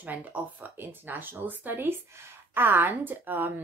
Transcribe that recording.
Of International Studies, and